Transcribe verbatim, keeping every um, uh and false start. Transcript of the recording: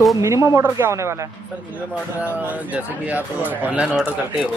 तो minimum order क्या होने वाला है? Sir minimum order जैसे कि आप ऑनलाइन ऑर्डर करते हो।